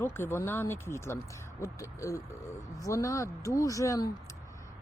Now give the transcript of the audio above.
Роки вона не квітла. От вона дуже.